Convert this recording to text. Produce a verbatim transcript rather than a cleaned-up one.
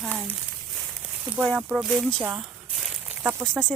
Buhay ang probinsya. Tapos na si